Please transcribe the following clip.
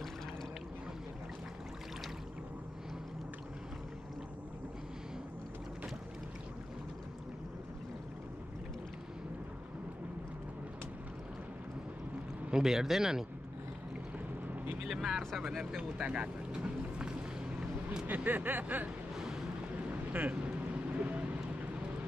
भेट्दैन नि। तिमीले मार्छ भनेर त्यो उता गएको।